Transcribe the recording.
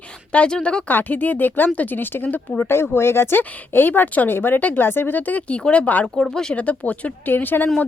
তাই জন্য দেখো কাঠি দিয়ে দেখলাম তো জিনিসটা কিন্তু পুরোটাই হয়ে গেছে। এইবার চলো, এবার এটা গ্লাসের ভিতর থেকে কী করে বার করব সেটা তো প্রচুর টেনশনের মধ্যে।